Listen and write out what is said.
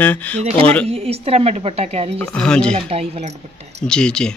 और ये इस तरह मैं दुपट्टा कह रही हूँ, हाँ जी, डाई वाला दुपट्टा है। जी जी।